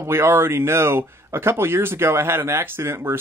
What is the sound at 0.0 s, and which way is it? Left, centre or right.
Speech, right.